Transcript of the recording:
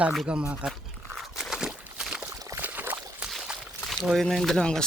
Sabi ko mga kat. So yun na yung dalawang.